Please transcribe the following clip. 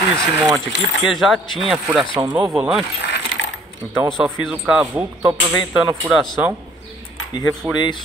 Esse monte aqui porque já tinha furação no volante, então eu só fiz o cavuco, tô aproveitando a furação e refurei.